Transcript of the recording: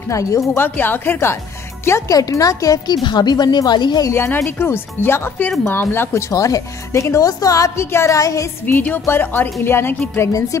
देखना ये होगा कि आखिरकार क्या कैटरीना कैफ की भाभी बनने वाली है इलियाना डिक्रूज या फिर मामला कुछ और है। लेकिन दोस्तों, आपकी क्या राय है इस वीडियो पर और इलियाना की प्रेगनेंसी?